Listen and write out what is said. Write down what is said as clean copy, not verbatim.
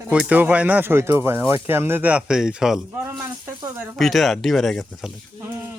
কইতেও পায় না, সইতেও পায় না। ওই কেমনে যে আছে এই ছল। বড় মানুষ তো কইবার। পিঠের আড্ডি বেড়ে গেছে ছলের।